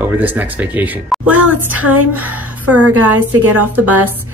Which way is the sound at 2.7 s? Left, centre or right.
Right.